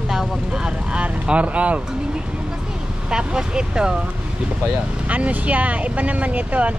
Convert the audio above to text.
Tawag na RR. RR. Tapos ito, Iba pa yan. Ano siya, iba naman ito, ang